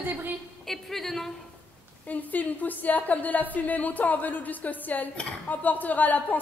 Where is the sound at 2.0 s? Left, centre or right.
Left.